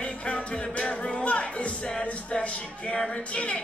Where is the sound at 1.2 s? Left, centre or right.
Left.